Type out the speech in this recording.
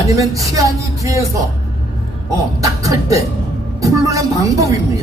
아니면 치안이 뒤에서 딱 할 때 풀르는 방법입니다.